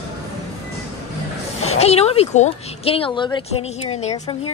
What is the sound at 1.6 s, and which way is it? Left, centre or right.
Speech, left.